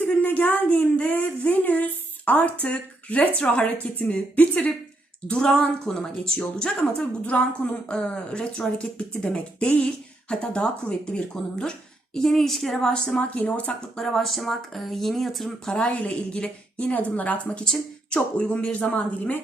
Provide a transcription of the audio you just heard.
Gününe geldiğimde Venüs artık retro hareketini bitirip durağan konuma geçiyor olacak. Ama tabii bu durağan konum retro hareket bitti demek değil. Hatta daha kuvvetli bir konumdur. Yeni ilişkilere başlamak, yeni ortaklıklara başlamak, yeni yatırım parayla ilgili yeni adımlar atmak için çok uygun bir zaman dilimi.